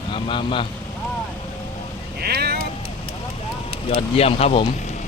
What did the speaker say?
มามา ยอดเยี่ยมครับผม